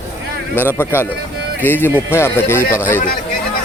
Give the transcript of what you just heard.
మిరపకాయలు కేజీ 30, అర్ధ కేజీ 15.